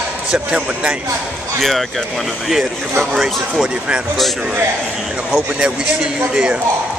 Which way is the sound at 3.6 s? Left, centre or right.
Centre.